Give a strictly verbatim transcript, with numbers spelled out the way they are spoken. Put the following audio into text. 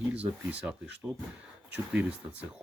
Гільза, п'ятдесятий шток, чотириста це.